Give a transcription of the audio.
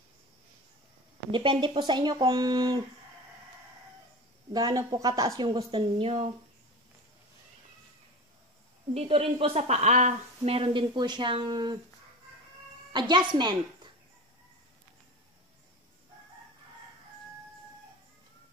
Depende po sa inyo kung gaano po kataas yung gusto niyo. Dito rin po sa paa, meron din po siyang adjustment.